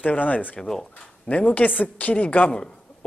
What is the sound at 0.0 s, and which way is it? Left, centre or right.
Speech, left.